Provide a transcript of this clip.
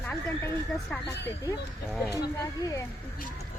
4 ಗಂಟೆಗೆ ಈಗ ಸ್ಟಾರ್ಟ್ ಆಗ್ತೈತಿ, ಹಿಂಗಾಗಿ.